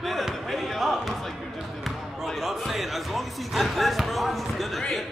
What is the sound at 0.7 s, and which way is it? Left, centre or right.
Music, centre.